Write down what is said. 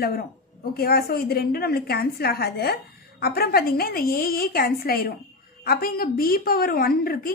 வரும். ஓகேவா? ஸோ இது ரெண்டும் நம்மளுக்கு கேன்சல் ஆகாது. அப்புறம் பார்த்தீங்கன்னா இந்த ஏஏ கேன்சல் ஆயிரும். அப்போ இங்கே B power 1 இருக்குது.